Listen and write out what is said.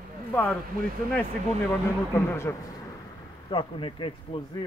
Barut, municiju, najsigurnije vam je unutra držati tako neke eksplozive.